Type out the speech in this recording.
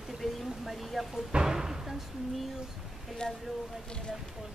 Te pedimos, María, por todos los que están sumidos en la droga y en el alcohol.